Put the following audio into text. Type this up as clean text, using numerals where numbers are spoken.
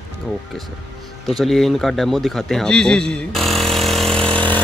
Okay sir, तो चलिए इनका डेमो दिखाते हैं आपको। जी।